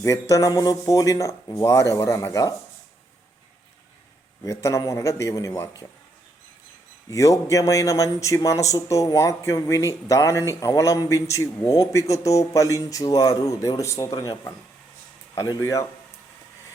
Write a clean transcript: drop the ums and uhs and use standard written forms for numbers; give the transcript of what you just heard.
విత్తనమును పోలిన వారెవరనగా, విత్తనము అనగా దేవుని వాక్యం. యోగ్యమైన మంచి మనసుతో వాక్యం విని దానిని అవలంబించి ఓపికతో ఫలించువారు. దేవుడి స్తోత్రం చెప్పండి. హల్లెలూయా.